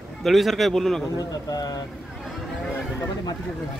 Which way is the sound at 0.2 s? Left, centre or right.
Centre.